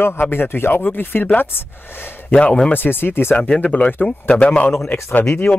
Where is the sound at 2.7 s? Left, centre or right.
Left.